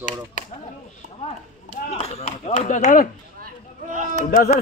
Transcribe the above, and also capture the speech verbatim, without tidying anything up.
Uda sir.